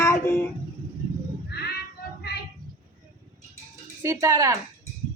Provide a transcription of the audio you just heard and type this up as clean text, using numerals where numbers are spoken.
Sitaram.